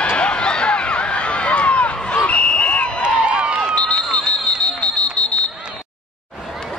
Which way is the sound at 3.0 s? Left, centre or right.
Right.